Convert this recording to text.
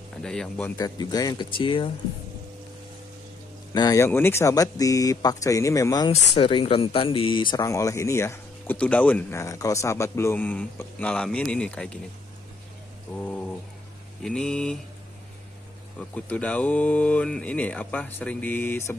Ada yang bontet juga yang kecil. Nah, yang unik sahabat di pakcoy ini memang sering rentan diserang oleh ini ya, kutu daun. Nah, kalau sahabat belum ngalamin ini kayak gini. Tuh, ini kutu daun ini apa sering disebut.